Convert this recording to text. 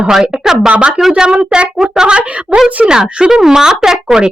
হয়, একটা বাবাকেও যেমন ত্যাগ করতে হয়, বলছি না শুধু মা ত্যাগ করে।